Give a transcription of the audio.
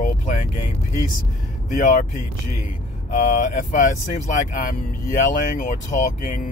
Role-playing game, Peace the RPG. If it seems like I'm yelling or talking